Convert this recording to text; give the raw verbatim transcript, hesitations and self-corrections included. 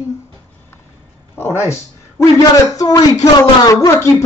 Oh, nice. We've got a three-color rookie.